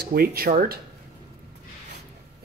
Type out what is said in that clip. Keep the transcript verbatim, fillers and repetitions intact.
Weight chart.